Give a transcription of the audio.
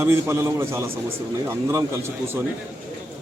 మీది పల్లెలో కూడా చాలా సమస్యలు ఉన్నాయి. అందరం కలిసి కూర్చొని.